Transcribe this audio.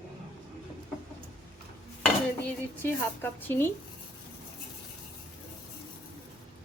এখানে দিয়ে দিচ্ছি হাফ কাপ চিনি।